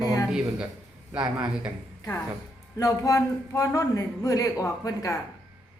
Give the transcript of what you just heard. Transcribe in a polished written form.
พอคัมภีร์เพิ่นก็ไล่มาคือกัน ค่ะ ครับ เราพ่อนนท์นี่มื้อเลขออกเพิ่นก็